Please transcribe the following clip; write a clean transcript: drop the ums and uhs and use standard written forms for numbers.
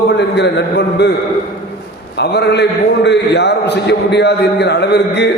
என்கிற நட்பண்பு அவர்களை போன்று யாரும் செய்ய முடியாது என்கிற அளவிற்கு.